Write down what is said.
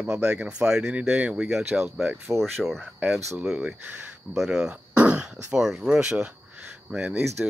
My back in a fight any day, and we got y'all's back for sure. Absolutely. But as far as Russia, man, these dudes.